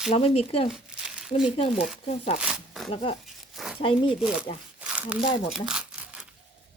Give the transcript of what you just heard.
เราไม่มีเครื่องบดเครื่องสับแล้วก็ ใช้มีดนี่แหละจ้ะทำได้หมดนะ